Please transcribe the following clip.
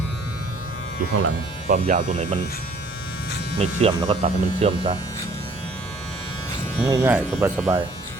ดูข้างหลังความยาวตรงไหนมัน ไม่เชื่อมแล้วก็ตัดให้มันเชื่อมซะ ง่ายๆสบายๆ